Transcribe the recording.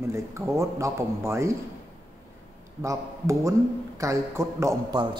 មានលេខកូដ18 14 9គុតដក7។